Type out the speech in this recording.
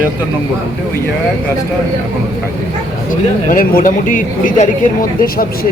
76 নম্বর রুটে ওই জায়গায় কাজটা এখনও থাকে। মানে মোটামুটি 20 তারিখের মধ্যে সব শেষ।